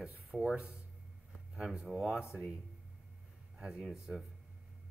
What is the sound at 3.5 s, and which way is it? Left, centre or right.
Speech, centre.